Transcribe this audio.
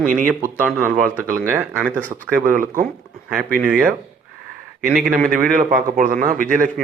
இனிய புத்தாண்டு நல்வாழ்த்துக்களுங்க. அனைத்து சப்ஸ்கிரைபர்களுக்கும் happy new year. இன்றைக்கி நம்ம இந்த வீடியோவில் பார்க்க போகிறதுனா விஜயலட்சுமி.